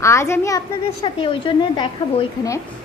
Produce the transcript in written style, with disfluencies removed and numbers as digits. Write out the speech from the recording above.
আজ আমি আপনাদের সাথে ওই জন্য দেখাবো এখানে।